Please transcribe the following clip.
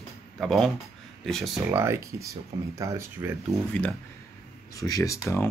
Tá bom? Deixa seu like, seu comentário, se tiver dúvida, sugestão.